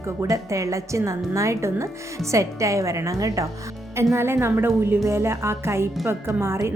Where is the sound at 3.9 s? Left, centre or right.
Right.